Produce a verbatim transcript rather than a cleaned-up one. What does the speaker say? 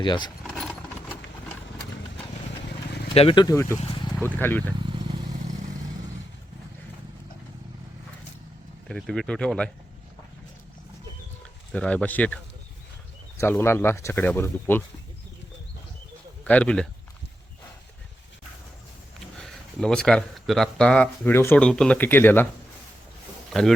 आज त्या विटू ठेव, विटू हो, ती खाली विट आहे. तर इथे विटू ठेवलाय. तर आयबा शेठ चालवून आणला छकड्यावर दुपून. काय रे पिल्या? नमस्कार. तर आत्ता व्हिडिओ सोडत होतो नक्की केलेला आणि.